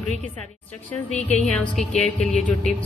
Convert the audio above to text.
की सारी इंस्ट्रक्शंस दी गई हैं, उसकी केयर के लिए जो टिप्स।